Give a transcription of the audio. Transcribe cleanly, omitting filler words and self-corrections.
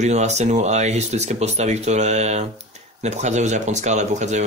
Na scénu aj historické postavy, ktoré nepochádzajú z Japonska, ale pochádzajú.